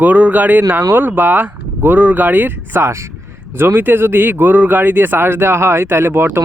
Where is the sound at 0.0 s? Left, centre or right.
Centre.